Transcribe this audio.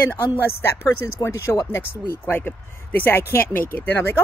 Unless that person is going to show up next week. Like if they say I can't make it, then I'm like,